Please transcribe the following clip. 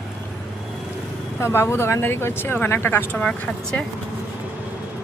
তো বাবু দোকানদারি করছে, ওখানে একটা কাস্টমার খাচ্ছে।